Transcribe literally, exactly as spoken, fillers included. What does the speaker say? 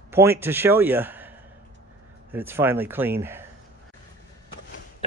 Point to show you that it's finally clean.